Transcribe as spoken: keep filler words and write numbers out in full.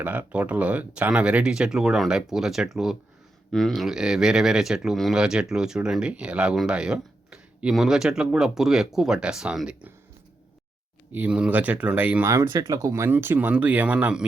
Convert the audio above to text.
ఇక్కడ తోటలో చాలా వెరైటీ చెట్లు కూడా ఉన్నాయి. పూల చెట్లు, వేరే వేరే చెట్లు, మునగ చెట్లు చూడండి ఎలాగుండాయో. ఈ మునగ చెట్లకు కూడా పురుగు ఎక్కువ పట్టేస్తుంది. ఈ మునగ చెట్లు ఉన్నాయి. ఈ మామిడి చెట్లకు మంచి మందు ఏమన్నా.